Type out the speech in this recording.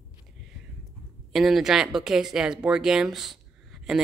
And then the giant bookcase, it has board games. And